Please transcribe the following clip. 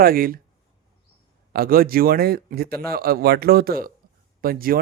राग येईल? अगं जीवाने, म्हणजे त्यांना वाटलं होतं, पण जीवाने.